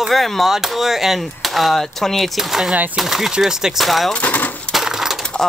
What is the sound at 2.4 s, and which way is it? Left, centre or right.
Speech, centre.